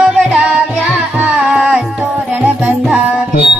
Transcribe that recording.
વડાવ્યા આજ તોરણ બંધાવ્યા.